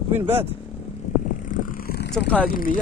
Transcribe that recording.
من بعد تبقى هذه المياه.